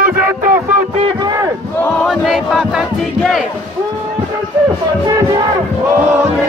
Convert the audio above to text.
Vous êtes fatigués. On n'est pas fatigué. Vous êtes fatigués. On n'est